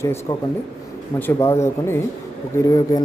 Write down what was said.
చేసుకోకండి. మంచిగా బాగా చదువుకొని ఒక 21.